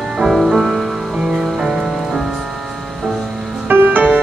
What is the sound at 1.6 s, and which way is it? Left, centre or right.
Rain on surface, centre.